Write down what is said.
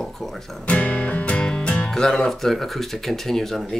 Chords. Because I don't know if the acoustic continues underneath.